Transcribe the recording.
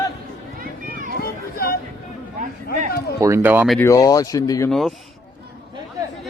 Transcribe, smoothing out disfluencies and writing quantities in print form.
Oyun devam ediyor. Şimdi Yunus.